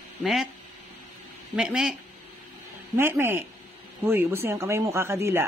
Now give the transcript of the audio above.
Met! Me, me! Me, me! Huy, ubos na yung kamay mo, kakadila.